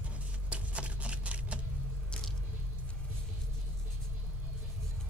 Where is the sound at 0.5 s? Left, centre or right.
Centre.